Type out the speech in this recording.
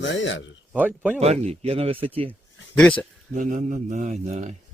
А я же. Поняв? Парни, я на высоте. Дивися. На-на-на-на-на.